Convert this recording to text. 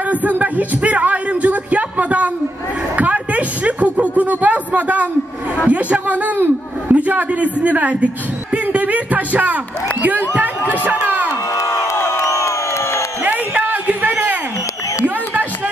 Arasında hiçbir ayrımcılık yapmadan, kardeşlik hukukunu bozmadan yaşamanın mücadelesini verdik. Demirtaş'a, Gülten Kışan'a, Leyla Güven'e, yoldaşlarına.